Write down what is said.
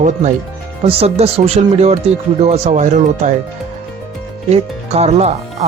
नाही, पण सध्या सोशल मीडियावरती एक व्हिडिओ असा व्हायरल होत आहे. एक कारला.